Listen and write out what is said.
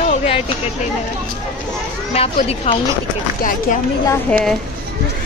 हो गया टिकट लेने में। मैं आपको दिखाऊंगी टिकट क्या क्या मिला है।